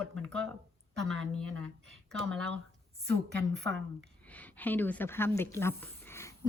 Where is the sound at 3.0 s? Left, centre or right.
Right.